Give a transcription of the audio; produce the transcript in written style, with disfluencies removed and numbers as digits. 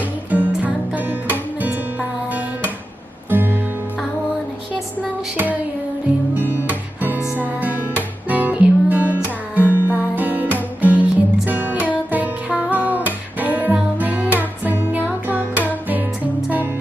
มีคำถามก่อนที่ผมนั้นจะไป I wanna kiss นั่งชิลอยู่ริมหาดทรายนั่งยิ้มแล้วจากไปดันไปคิดถึงอยู่แต่เขาไอเราไม่อยากจะเหงาข้อความไปถึงเธอ。